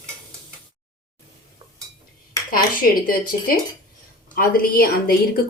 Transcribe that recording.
Cashew எடுத்து வச்சுட்டு அதுலேயே அந்த இருக்க.